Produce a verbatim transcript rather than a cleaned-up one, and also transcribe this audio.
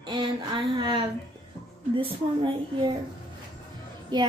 And I have this one right here. Yeah.